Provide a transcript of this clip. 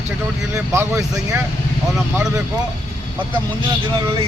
ಚಟುವಟಿಕೆಯಲ್ಲಿ ಭಾಗವಹಿಸಿದಂಗೆ ಅವನ್ನ ಮಾಡಬೇಕು. ಮತ್ತು ಮುಂದಿನ ದಿನಗಳಲ್ಲಿ.